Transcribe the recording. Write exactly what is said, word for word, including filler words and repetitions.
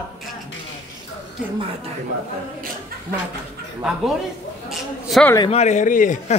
Que mata. Que mata. Mata. Amores. Soles, Mari se ríe.